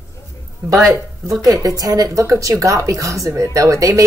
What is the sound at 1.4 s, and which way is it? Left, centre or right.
A woman's voice, right.